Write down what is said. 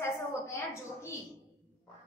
ऐसे होते हैं जो कि